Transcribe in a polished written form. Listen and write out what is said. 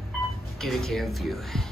Get a cam view.